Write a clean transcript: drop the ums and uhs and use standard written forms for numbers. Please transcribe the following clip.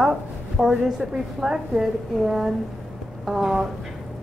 Or is it reflected in